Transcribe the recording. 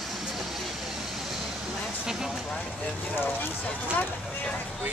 Right? And you know.